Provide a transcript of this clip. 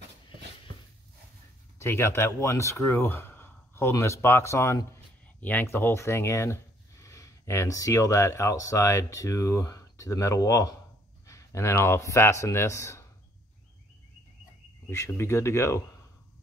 Take out that one screw holding this box on, yank the whole thing in, and seal that outside to the metal wall. And then I'll fasten this. We should be good to go.